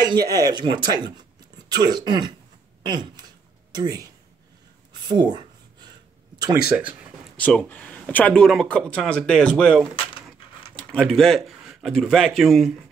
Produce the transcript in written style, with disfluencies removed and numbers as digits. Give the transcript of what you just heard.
Tighten your abs. You want to tighten them. Twist. 3, 4, 20 sets. So I try to do it a couple times a day as well. I do that. I do the vacuum.